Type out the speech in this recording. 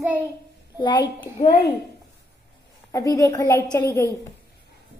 गई लाइट गई, अभी देखो लाइट चली गई।